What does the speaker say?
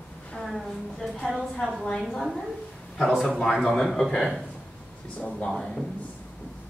The petals have lines on them. Petals have lines on them, okay. So you saw lines.